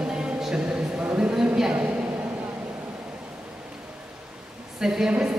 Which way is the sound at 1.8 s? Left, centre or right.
Right.